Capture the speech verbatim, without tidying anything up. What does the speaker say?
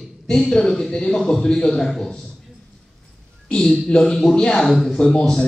Dentro de lo que tenemos construir otra cosa. Y lo ninguneado que fue Mozart.